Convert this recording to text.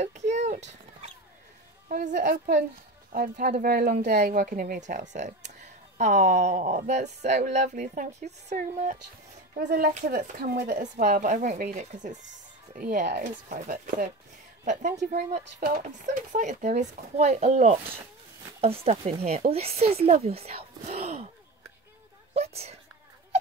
Cute. How does it open? I've had a very long day working in retail, so. Oh, that's so lovely. Thank you so much. There was a letter that's come with it as well, but I won't read it because it's, yeah, it's private. So, but thank you very much, Phil. I'm so excited. There is quite a lot of stuff in here. Oh, this says love yourself. What?